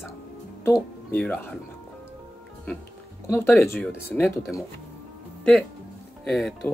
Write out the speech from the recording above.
さんと三浦春馬君、この2人は重要ですよね、とても。で、